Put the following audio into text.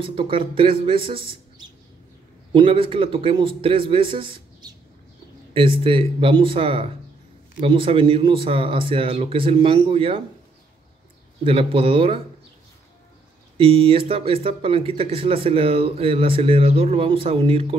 A tocar tres veces. Una vez que la toquemos tres veces, vamos a venirnos hacia lo que es el mango ya de la podadora. Y esta palanquita que es el acelerador lo vamos a unir con